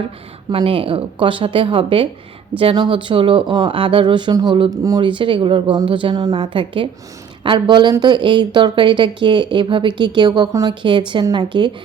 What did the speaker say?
মানে কষাতে হবে, যেন হচ্ছে হলো আদা রসুন হলুদ মরিচের এগুলোর গন্ধ যেন না থাকে। আর বলেন তো এই তরকারিটা কে এভাবে কি কেউ কখনো খেয়েছেন নাকি?